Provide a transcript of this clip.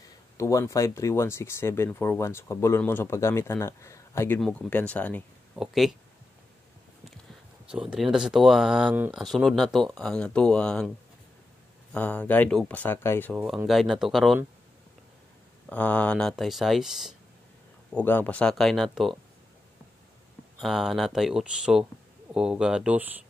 215316741. So kabalo mo sa paggamit ana, ay gyud mo kumpiyansa ani. Okay? So diri na ta sa tuwang ang sunod nato ang atuang guide og pasakay. So ang guide nato karon natay size ug ang pasakay nato natay 8 ug 2.